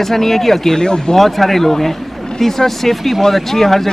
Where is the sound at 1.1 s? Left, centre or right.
Centre.